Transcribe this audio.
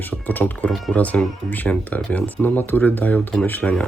Niż od początku roku razem wzięte, więc no matury dają do myślenia.